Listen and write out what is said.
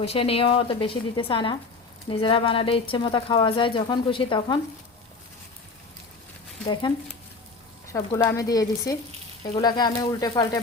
পয়সা নিয়েও অত বেশি দিতে চায় না, নিজেরা বানালে ইচ্ছে মতো খাওয়া যায় যখন খুশি তখন। দেখেন সবগুলো আমি দিয়ে দিছি। এগুলোকে আমি উল্টে পাল্টে।